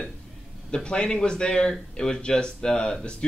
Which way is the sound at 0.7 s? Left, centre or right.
Centre.